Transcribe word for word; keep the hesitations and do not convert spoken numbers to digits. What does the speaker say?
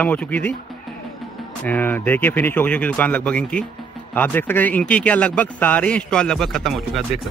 हो चुकी थी, देखिए फिनिश हो चुकी दुकान लगभग इनकी। आप देख सकते हैं इनकी क्या लगभग सारे स्टॉल लगभग खत्म हो चुका है, देख सकते।